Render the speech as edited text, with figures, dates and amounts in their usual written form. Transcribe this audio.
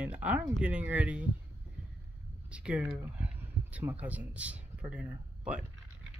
And I'm getting ready to go to my cousin's for dinner, but